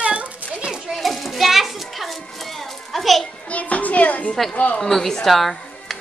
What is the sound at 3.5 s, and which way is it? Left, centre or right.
Speech, left.